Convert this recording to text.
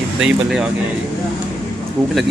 दही बल्ले आ गए हैं जी, भूख लगी।